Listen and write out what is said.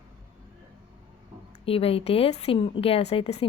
ఇవైతే గ్యాస్ అయితే సిమ్.